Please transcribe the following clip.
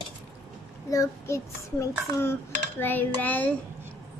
Look, it's mixing very well.